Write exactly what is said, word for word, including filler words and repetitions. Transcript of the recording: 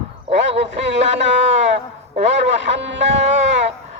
ওয়াগফির লানা ওয়ারহামনা।